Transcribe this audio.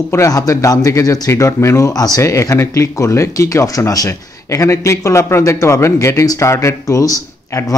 উপরে হাতের ডান দিকে যে three dot menu আছে, এখানে ক্লিক করলে কি কি অপশন আসে। এখানে ক্লিক করলে আপনারা দেখতে পাবেন getting started tools,